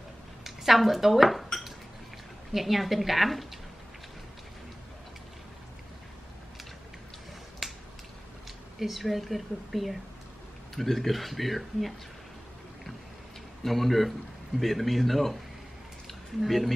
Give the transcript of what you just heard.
Xong bữa tối nhẹ nhàng tình cảm. It's really good with beer. It is good with beer. Yeah. I wonder if Vietnamese know. No. Vietnamese.